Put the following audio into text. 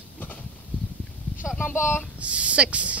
Shot number 6.